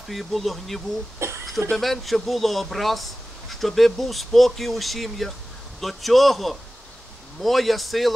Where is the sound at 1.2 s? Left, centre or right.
Right.